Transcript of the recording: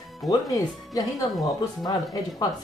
Por mês, e a renda anual aproximada é de